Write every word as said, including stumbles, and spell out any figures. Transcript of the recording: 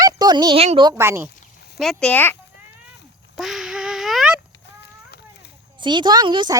ดต้นนี่แห้งดกบานี่ แม่แตะ ปาด สีทองอยู่ใส